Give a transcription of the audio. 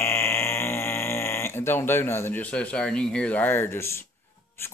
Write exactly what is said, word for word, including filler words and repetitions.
It don't do nothing, just sits there and you can hear the air just.